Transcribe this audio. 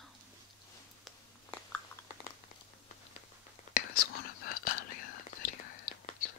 It was one of her earlier videos.